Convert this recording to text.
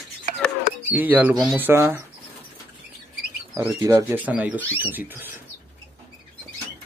Y ya lo vamos a retirar. Ya están ahí los pichoncitos.